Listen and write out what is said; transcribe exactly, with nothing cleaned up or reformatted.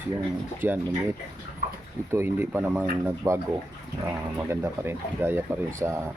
Yung tiyan lumiit. Ito hindi pa naman nagbago. Ah, maganda pa rin. Gaya pa rin sa.